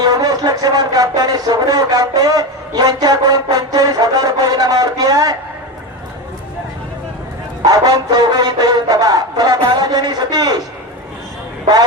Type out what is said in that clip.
योगेश लक्ष्मण कापटे आणि सुखदेव कापटे यांच्याकडून 45,000 रुपये इनामावरती आहे. आपण चौघ इथं येऊ तबा. चला बालाजी आणि सतीश.